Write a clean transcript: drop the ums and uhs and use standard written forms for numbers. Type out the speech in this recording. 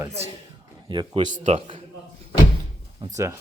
Якось так. Оце.